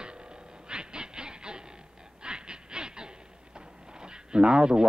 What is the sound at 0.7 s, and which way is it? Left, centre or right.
Train, right.